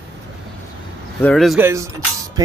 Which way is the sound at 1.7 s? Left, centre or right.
Centre.